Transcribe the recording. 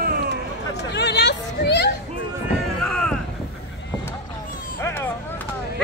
You know what else is for you?